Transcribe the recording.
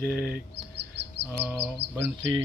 જે બંસી.